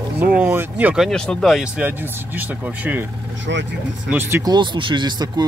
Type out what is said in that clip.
Ну, не, конечно, да, если один сидишь, так вообще. Что один? Но стекло, слушай, здесь такое.